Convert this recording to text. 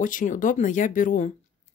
Очень удобно, я беру